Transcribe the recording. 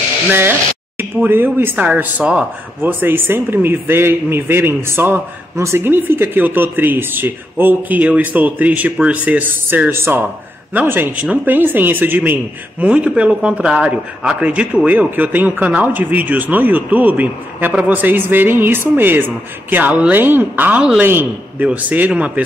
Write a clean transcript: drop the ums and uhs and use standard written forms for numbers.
né? E por eu estar só, vocês sempre me verem só, não significa que eu tô triste ou que eu estou triste por ser só. Não, gente, não pensem isso de mim. Muito pelo contrário. Acredito eu que eu tenho um canal de vídeos no YouTube, é para vocês verem isso mesmo. Que além de eu ser uma pessoa